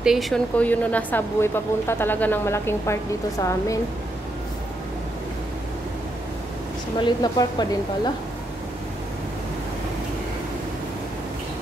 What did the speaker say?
Station ko yun na subway papunta talaga ng malaking park dito sa amin. So, maliit na park pa din pala.